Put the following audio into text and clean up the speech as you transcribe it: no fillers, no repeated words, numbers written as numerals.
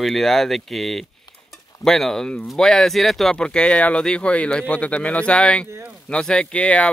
Probabilidad de que, bueno, voy a decir esto porque ella ya lo dijo y los hipotes también lo saben. No sé qué.